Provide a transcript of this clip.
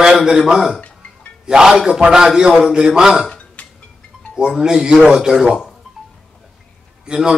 உயரம் தெரியுமா? யாருக்கு படம் அதிகம் வரும் தெரியுமா? ஒன்று ஹீரோவை தேடுவான், இன்னொன்று.